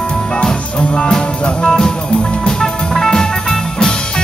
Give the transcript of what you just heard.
By sunrise I'll be gone.